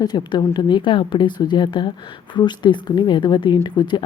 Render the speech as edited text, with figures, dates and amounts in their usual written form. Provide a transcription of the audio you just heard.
చెప్తూ ఉంటుంది. ఇక అప్పుడే సుజాత ఫ్రూట్స్ తీసుకుని వేదవతి ఇంటికి వచ్చి.